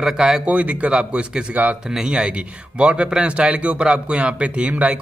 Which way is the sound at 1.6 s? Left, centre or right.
Right.